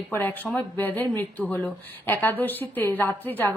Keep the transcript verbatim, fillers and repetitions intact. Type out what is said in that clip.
এরপর এক সময় বেদের মৃত্যু হলো। একাদশীতে রাত্রি জাগরণ।